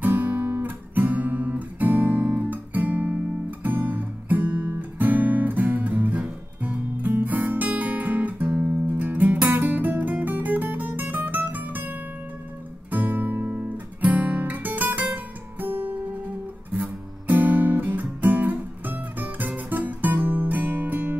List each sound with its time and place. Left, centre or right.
0.0 s guitar: right
8.6 s music: right
9.5 s guitar: right